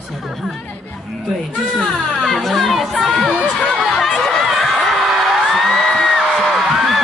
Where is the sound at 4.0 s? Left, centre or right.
Centre.